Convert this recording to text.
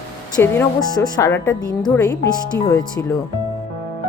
সেদিন অবশ্য সারাটা দিন ধরেই বৃষ্টি হয়েছিল।